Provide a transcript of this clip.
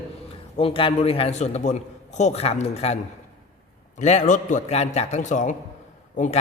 องค์การบริหารส่วนตำบลโคกขาม1คัน และรถตรวจการจากทั้งสอง องค์การ